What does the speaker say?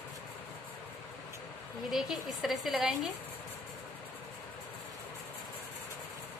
ये देखिए इस तरह से लगाएंगे।